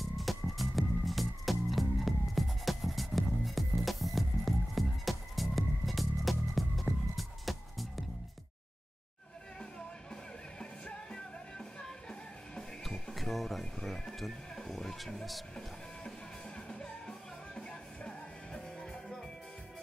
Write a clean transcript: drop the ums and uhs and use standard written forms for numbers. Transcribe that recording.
도쿄 라이브를 앞둔 5월쯤이었습니다.